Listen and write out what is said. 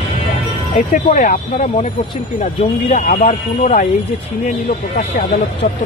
এতে করে আপনারা মনে করছেন কিনা জঙ্গিরা আবার পুনরায় এই যে ছিনিয়ে নিল প্রকাশ্যে আদালত চত্বর।